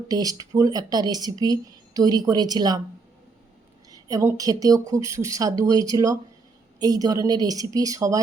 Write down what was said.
Tasteful একটা recipe তৈরি করেছিলাম এবং খেতেও খুব সুস্বাদু হয়েছিল। এই ধরনের রেসিপি সবাই।